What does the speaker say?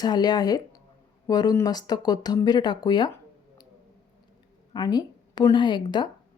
झाले आहेत. वरून मस्त कोथिंबीर टाकूया आणि पुन्हा एकदा.